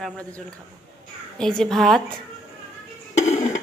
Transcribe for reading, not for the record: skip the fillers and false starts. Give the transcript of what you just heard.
আমরা দুজন খাবো। এই যে ভাত।